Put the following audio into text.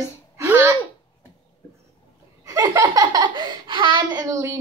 Han and Lena.